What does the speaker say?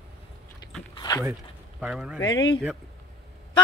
Go ahead. Fire when ready. Ready? Yep.